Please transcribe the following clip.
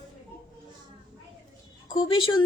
খুবই সুন্দর।